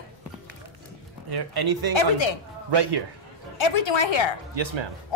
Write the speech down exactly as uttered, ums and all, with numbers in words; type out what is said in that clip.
Here, anything on- Everything. Right here. Everything right here. Yes, ma'am.